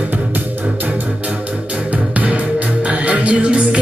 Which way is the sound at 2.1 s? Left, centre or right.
Right.